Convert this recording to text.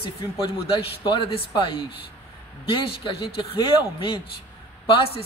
Esse filme pode mudar a história desse país, desde que a gente realmente passe.